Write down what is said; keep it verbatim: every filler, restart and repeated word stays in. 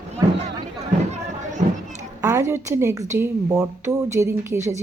আজ হচ্ছে next day. বর তো যেদিনকে এসেছি।